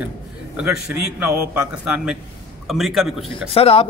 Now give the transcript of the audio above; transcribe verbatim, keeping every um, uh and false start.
अगर शरीक ना हो पाकिस्तान में, अमेरिका भी कुछ नहीं कर। सर, आप।